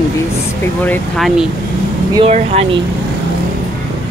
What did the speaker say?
This favorite honey, pure honey.